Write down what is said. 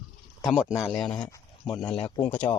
ถ้าหมดนานแล้วนะฮะหมดนานแล้วกุ้งก็จะออก